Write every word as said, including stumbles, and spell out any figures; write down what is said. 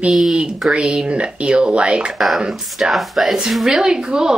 Green eel-like um, stuff, but it's really cool.